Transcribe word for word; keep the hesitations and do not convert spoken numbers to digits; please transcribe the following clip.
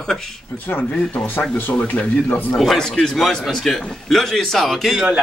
Peux-tu enlever ton sac de sur le clavier de l'ordinateur? Ouais, excuse-moi, c'est parce que là, j'ai ça, OK?